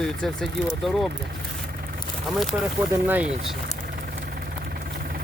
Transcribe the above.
Це все діло дороблять. А ми переходимо на інше.